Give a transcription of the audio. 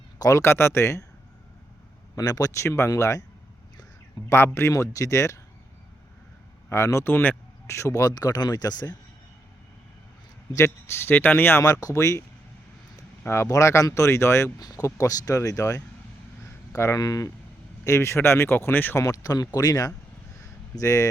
কলকাতাতে মানে পশ্চিম বাংলায় বাবরি মসজিদের নতুন এক শুভ উদ্ঘাটন হইতাছে, যেটা নিয়ে আমার খুবই ভরাক্রান্ত হৃদয়, খুব কষ্ট হৃদয়। কারণ এই বিষয়টা আমি কখনোই সমর্থন করি না যে।